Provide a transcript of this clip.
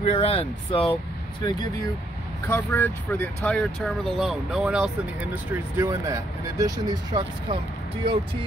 Rear end. So it's going to give you coverage for the entire term of the loan. No one else in the industry is doing that. In addition, these trucks come DOT